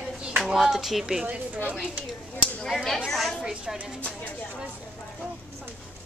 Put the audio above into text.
I want the teepee.